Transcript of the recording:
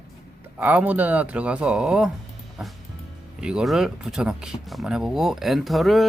아무데나 들어가서 이거를 붙여넣기 한번 해보고 엔터를.